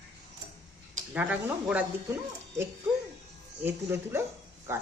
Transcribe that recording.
ডাঁটাগুলো গোড়ার দিকগুলো একটু তুলে তুলে।